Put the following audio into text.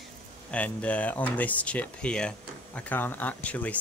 And on this chip here, I can't actually